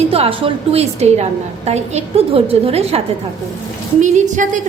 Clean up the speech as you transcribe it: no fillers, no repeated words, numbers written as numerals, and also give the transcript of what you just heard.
কিন্তু আসল টুইস্ট এই রান্নার, তাই একটু ধৈর্য ধরে সাথে থাকুন। মিনিট সাতেক।